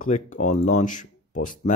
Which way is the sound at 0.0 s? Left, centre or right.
Left.